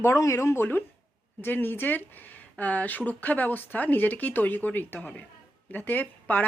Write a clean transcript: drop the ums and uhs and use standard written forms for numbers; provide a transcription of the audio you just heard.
বরং এরম বলুন যে নিজের সুরক্ষা ব্যবস্থা নিজেকেই তৈরি করে নিতে হবে, যাতে পাড়া।